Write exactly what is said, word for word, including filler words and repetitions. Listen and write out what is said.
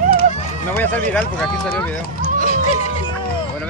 Me voy a hacer viral porque aquí salió el video. Bueno.